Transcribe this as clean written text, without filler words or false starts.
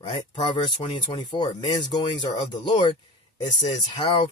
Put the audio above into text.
Right? Proverbs 20 and 24. Men's goings are of the Lord. It says, how